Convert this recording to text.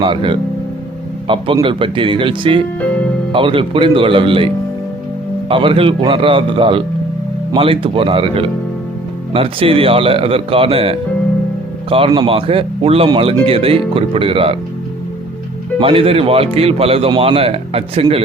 போனார்கள். அப்பங்கள் பற்றிய நிகழ்ச்சி அவர்கள் புரிந்து கொள்ளவில்லை. அவர்கள் உணராததால் மலைத்து போனார்கள். நற்செய்தியாளர் அதற்கான காரணமாக உள்ளம் அழுங்கியதை குறிப்பிடுகிறார். மனிதரின் வாழ்க்கையில் பலவிதமான அச்சங்கள்.